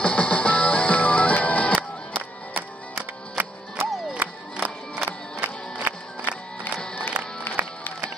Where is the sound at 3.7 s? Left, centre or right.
Right.